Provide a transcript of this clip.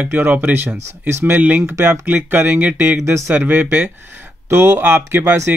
Your operations. इसमें link पे आप क्लिक करेंगे टेक this सर्वे पे, तो आपके पास।